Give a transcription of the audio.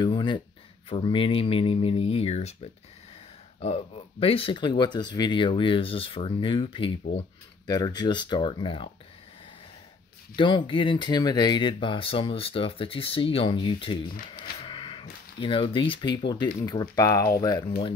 Doing it for many, many, many years. But basically what this video is, is for new people that are just starting out. Don't get intimidated by some of the stuff that you see on YouTube. You know, these people didn't buy all that in one